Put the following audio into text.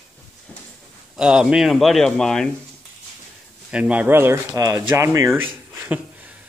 Me and a buddy of mine and my brother, John Mears,